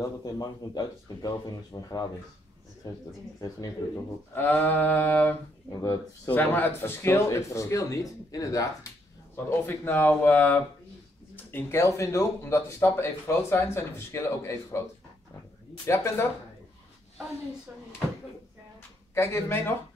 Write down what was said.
Dat het maakt niet uit of het in Kelvin is of in graden is. Het heeft geen invloed, toch? Want het verschil Zeg maar, het verschil niet, inderdaad. Want of ik nou in Kelvin doe, omdat die stappen even groot zijn, zijn die verschillen ook even groot. Ja, Pendo? Oh nee, sorry. Kijk even mee nog.